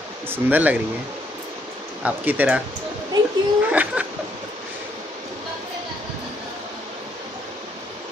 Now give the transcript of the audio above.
सुंदर लग रही है आपकी तरह। Thank you.